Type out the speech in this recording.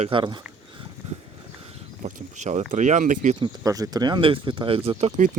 Як гарно. Потім почали троянди квітнути, тепер вже й троянди відквітають, зато квітне.